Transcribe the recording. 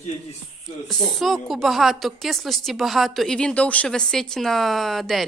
Соку багато, кислості багато, і він довше висить на дереві.